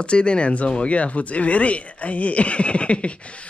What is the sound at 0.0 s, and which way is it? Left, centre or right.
Speech, left.